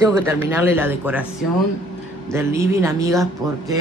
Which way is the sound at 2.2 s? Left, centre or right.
Centre.